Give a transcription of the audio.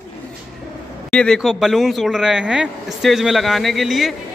ये देखो बलून्स उड़ रहे हैं स्टेज में लगाने के लिए।